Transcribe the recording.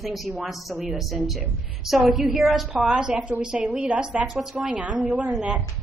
Things he wants to lead us into. So if you hear us pause after we say lead us, that's what's going on. We learned that.